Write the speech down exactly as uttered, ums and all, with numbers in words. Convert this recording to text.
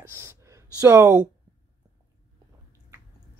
So,